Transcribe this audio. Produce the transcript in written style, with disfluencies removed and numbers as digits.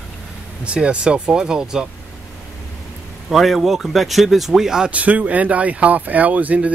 And see how cell 5 holds up. Rightio, welcome back, tubers. We are 2.5 hours into